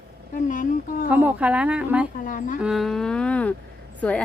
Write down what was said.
ต้นนั้นก็ พระโมคคัลลานะไหม พระโมคคัลลานะ สวย